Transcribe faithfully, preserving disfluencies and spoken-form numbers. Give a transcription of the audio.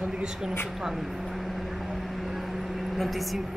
Não digas que eu não sou tua amiga. Não te ensino.